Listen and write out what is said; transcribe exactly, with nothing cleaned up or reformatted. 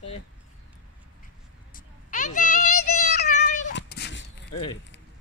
Hey.